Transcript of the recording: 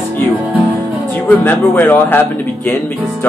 You. Do you remember where it all happened to begin? Because